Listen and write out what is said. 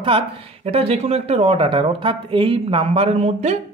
অর্থাৎ এটা যে কোনো একটা র ডাটার, অর্থাৎ এই নাম্বারের মধ্যে।